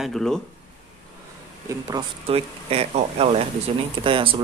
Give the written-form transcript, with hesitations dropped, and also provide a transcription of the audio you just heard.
Dulu. Improve tweak EOL ya. Di sini kita yang sebelum.